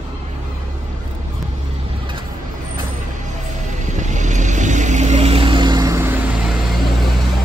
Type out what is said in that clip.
(no speech)